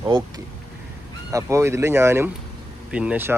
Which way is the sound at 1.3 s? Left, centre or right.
Centre.